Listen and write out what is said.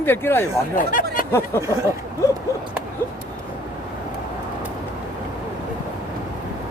될 기라요, 완전.